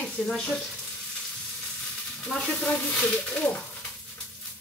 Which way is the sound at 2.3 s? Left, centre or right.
Centre.